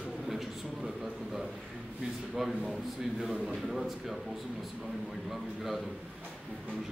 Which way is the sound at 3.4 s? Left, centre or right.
Centre.